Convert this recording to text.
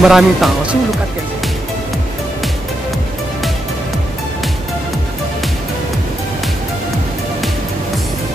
Maraming tao. So look at guys.